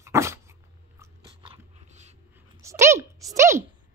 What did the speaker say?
Stay, stay.